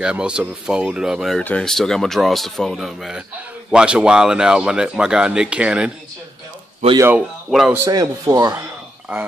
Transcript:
Got most of it folded up and everything. Still got my drawers to fold up, man. Watch it wilding out, my guy Nick Cannon. But yo, what I was saying before I